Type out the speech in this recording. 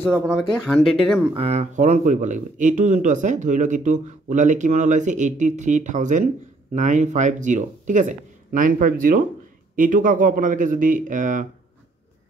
পিছত আপোনালোকে 100েৰে হৰণ কৰিব লাগিব। এইটো যোনটো আছে, ধৰি লওক এইটো ওলালে কিমান ওলাইছে? 83,950, ঠিক আছে, 950। এইটোক আকৌ আপোনালোকে যদি